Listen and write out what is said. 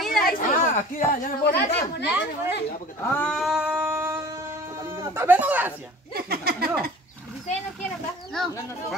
Ah, aquí ya me puedo sentar. Ah, tal vez no, gracias. No. ¿Ustedes no quieren, va? No.